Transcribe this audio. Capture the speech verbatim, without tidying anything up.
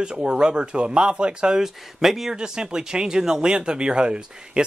Or rubber to a Miflex hose. Maybe you're just simply changing the length of your hose. It's